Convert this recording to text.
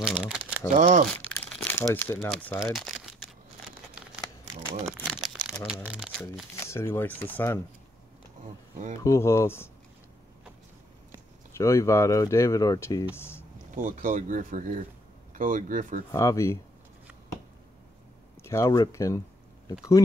I don't know. Tom! Probably sitting outside. Oh, what? I don't know. He said he likes the sun. Oh, right. Pujols. Joey Votto, David Ortiz. Pull a colored griffer here. Colored griffer. Javi. Cal Ripken. Acuna.